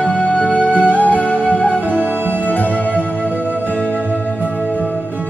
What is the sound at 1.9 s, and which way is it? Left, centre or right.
Music, right.